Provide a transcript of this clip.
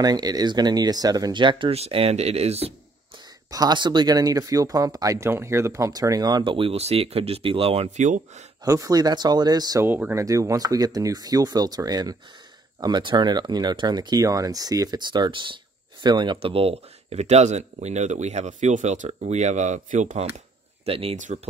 It is going to need a set of injectors, and it is possibly going to need a fuel pump. I don't hear the pump turning on, but we will see. It could just be low on fuel. Hopefully that's all it is. So what we're going to do, once we get the new fuel filter in, I'm going to turn it, you know, turn the key on and see if it starts filling up the bowl. If it doesn't, we know that we have a fuel filter, we have a fuel pump that needs replacing.